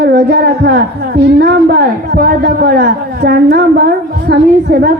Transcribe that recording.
রোজা রাখা, 3 নম্বর পর্দা করা, 4 নম্বর স্বামীর সেবা।